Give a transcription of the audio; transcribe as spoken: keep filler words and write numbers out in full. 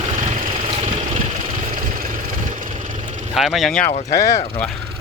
ถ่ายมาอย่างเงาแท้เพิ่นว่า